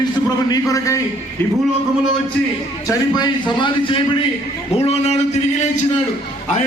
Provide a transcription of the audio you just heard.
క్రీస్తు ప్రభు నీ కొరకై ఈ భూలోకములో వచ్చి చనిపోయి సమాధి చేయబడి మూడో నాడు తిరిగి లేచినాడు. ఆయన.